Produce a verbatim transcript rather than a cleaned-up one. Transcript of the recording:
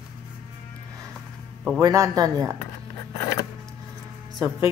But we're not done yet. So figure.